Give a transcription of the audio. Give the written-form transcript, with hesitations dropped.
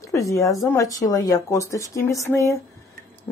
Друзья, замочила я косточки мясные.